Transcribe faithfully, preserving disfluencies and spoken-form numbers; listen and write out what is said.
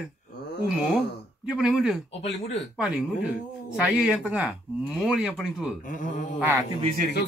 Umur dia paling muda. Oh, paling muda. Paling muda. Oh. Saya yang tengah, Mol yang paling tua. Ah, tu beza dia kita.